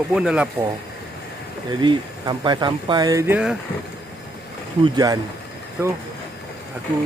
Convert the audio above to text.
Pun dah lapar. Jadi sampai-sampai je hujan. So aku